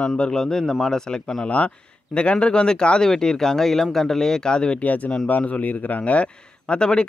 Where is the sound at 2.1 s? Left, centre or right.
Left.